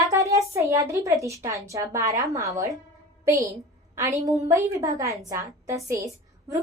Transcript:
या कार्यात सह्याद्री प्रतिष्ठानच्या 12 मावळ, पेण आणि मुंबई विभागांचा तसेच.